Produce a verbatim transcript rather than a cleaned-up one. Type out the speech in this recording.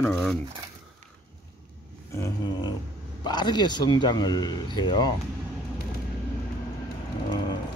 는 어, 빠르게 성장을 해요. 어,